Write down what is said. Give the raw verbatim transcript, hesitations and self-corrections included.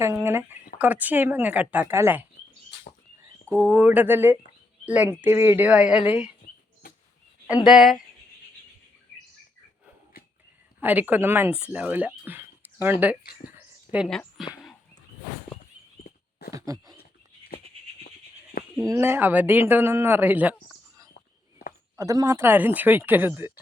അങ്ങനെ കുറച്ച് കഴിയുമ്പോൾ അങ്ങ് കട്ടാക്കാം അല്ലേ? കൂടുതൽ ലെങ്ത് വീഡിയോ ആയാൽ എന്തേ ആർക്കൊന്നും മനസ്സിലാവില്ല. അതുകൊണ്ട് പിന്നെ ഇന്ന് അവധിയുണ്ടോന്നൊന്നും അറിയില്ല, അത് മാത്രം ആരും ചോദിക്കരുത്.